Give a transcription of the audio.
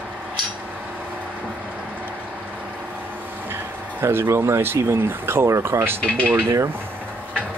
Has a real nice even color across the board here.